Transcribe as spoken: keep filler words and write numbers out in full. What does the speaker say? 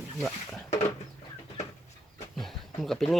มันก็เป็น